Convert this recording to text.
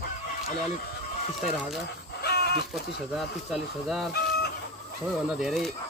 अहिले अलिक सुस्ताइरहेको छ। 20-25 हजार, 30-40 हजार, सबैभन्दा धेरै।